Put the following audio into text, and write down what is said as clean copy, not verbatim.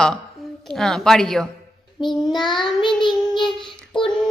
ആ, പാടിക്കോ. മിന്നാമിനിങ്ങ്.